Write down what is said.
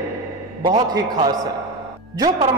बहुत ही खास है, जो।